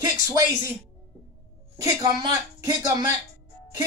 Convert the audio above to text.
Kick Swayze. Kick a Mike. Kick a Mac.